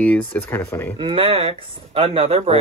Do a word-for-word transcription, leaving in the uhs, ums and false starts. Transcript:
It's kind of funny. Next, another brand.